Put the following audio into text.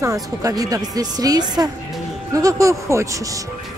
Знаю, сколько видов здесь риса. Ну, какой хочешь.